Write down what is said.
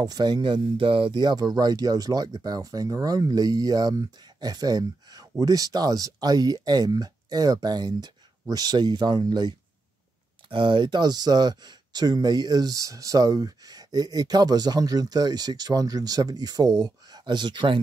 Baofeng and the other radios like the Baofeng are only FM. Well, this does AM airband receive only. It does 2 meters, so it covers 136 to 174 as a